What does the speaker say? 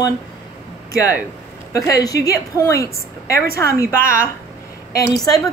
Go. Because you get points every time you buy, and you save a